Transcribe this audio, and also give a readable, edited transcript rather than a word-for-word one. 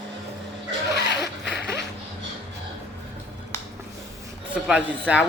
Spicy sour.